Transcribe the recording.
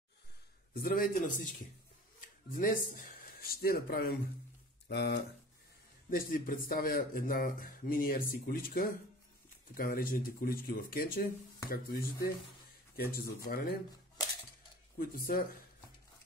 Здравейте на всички! Днес ще направим, днес ще ви представя една мини RC количка, така наречените колички в кенче, както виждате, кенче за отваряне, които са